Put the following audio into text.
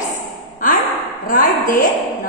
And write their.